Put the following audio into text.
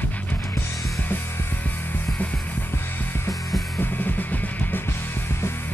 (no speech)